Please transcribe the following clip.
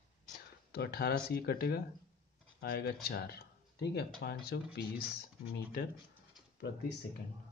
तो 18 से ये कटेगा, आएगा 4, ठीक है, 520 मीटर प्रति सेकंड।